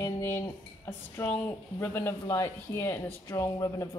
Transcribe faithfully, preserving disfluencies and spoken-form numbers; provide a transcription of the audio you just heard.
And then a strong ribbon of light here and a strong ribbon of